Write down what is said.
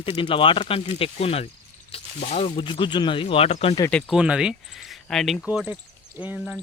దీంట్లో water content ఎక్కువ ఉన్నది, బాగా గుజ్జు గుజ్జు ఉన్నది, వాటర్ కంటెంట్ ఎక్కువ ఉన్నది. అండ్ ఇంకోటి ఏంటంటే.